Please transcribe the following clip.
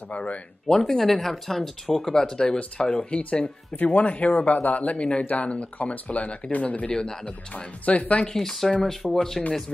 of our own. One thing I didn't have time to talk about today was tidal heating. If you want to hear about that, let me know down in the comments below and I can do another video on that another time. So thank you so much for watching this